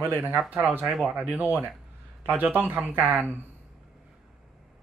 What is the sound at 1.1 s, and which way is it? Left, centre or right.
A man's voice, right.